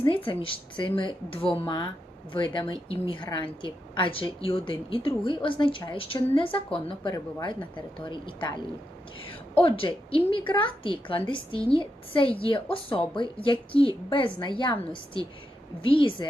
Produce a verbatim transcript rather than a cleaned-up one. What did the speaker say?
Різниця між цими двома видами іммігрантів, адже і один, і другий означає, що незаконно перебувають на території Італії. Отже, immigrati clandestini – це є особи, які без наявності візи.